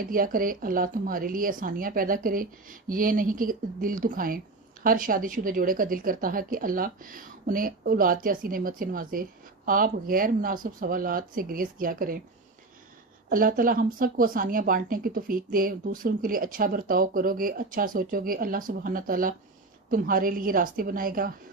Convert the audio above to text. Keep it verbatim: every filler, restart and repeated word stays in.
दिया करे। अल्लाह तुम्हारे लिए आसानियाँ पैदा करे, ये नहीं कि दिल दुखाएं। हर शादीशुदा जोड़े का दिल करता है कि अल्लाह उन्हें औलाद जैसी नेमत से नवाजे। आप गैर मुनासिब सवालात से गुरेज़ किया करें। अल्लाह ताला हम सबको आसानियाँ बांटने की तौफीक दे। दूसरों के लिए अच्छा बर्ताव करोगे, अच्छा सोचोगे, अल्लाह सुबहाना ताला तुम्हारे लिए रास्ते बनाएगा।